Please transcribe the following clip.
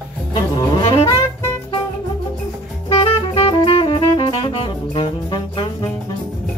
(no speech)